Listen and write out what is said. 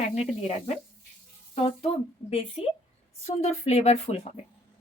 ম্যাগনেটে দিয়ে রাখবেন তত বেশি সুন্দর ফ্লেভারফুল হবে।